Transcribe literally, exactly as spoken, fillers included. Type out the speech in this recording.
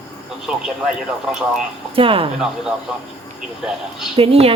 โซ่เขียนไว้อยู่ดอกสองสอง จ้า เป็นออกอยู่ดอกสองสี่แปดอ่ะ เป็นอีหยัง